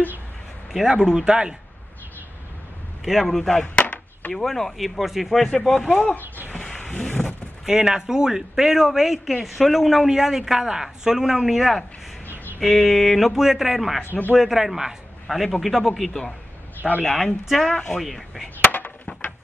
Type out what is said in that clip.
Queda brutal. Queda brutal. Y bueno, y por si fuese poco, en azul. Pero veis que solo una unidad de cada, solo una unidad. No pude traer más, no pude traer más, ¿vale? Poquito a poquito. Tabla ancha, oye.